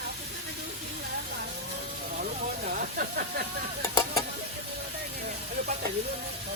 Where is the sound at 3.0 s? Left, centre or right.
Right.